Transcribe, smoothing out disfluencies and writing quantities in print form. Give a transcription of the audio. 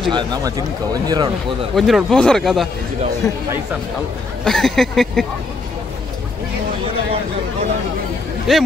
ನಮ್ಮ ತಿನ್ಕ ಒಂಜಿ ರೌಂಡ್ ಹೋದರ. ಒಂಜಿ ರೌಂಡ್ ಪೋದರ ಕದ. ಏ.